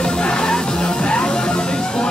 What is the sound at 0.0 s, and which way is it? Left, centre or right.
Music, left.